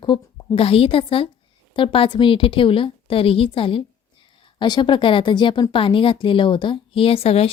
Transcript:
खूप घाईत असाल तर 5 मिनिटे ठेवलं तरीही चालेल. अशा प्रकारे आता जे आपण पाणी घातलेलं होतं हे या सगळ्या.